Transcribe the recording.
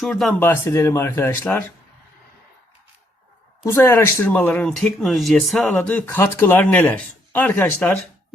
Şuradan bahsedelim arkadaşlar. Uzay araştırmalarının teknolojiye sağladığı katkılar neler? Arkadaşlar,